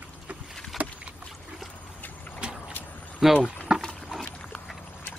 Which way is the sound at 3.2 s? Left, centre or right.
Centre.